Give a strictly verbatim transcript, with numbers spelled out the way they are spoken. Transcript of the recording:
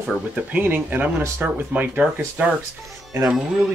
With the painting, and I'm gonna start with my darkest darks, and I'm really